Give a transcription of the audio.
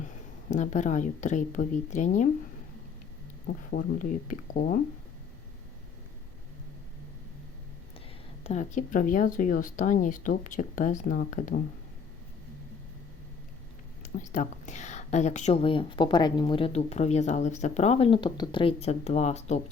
Набираю 3 повітряні, оформлюю піко. Так, і пров'язую останній стовпчик без накиду. Ось так. Якщо ви в попередньому ряду пров'язали все правильно, тобто 32 стовпчика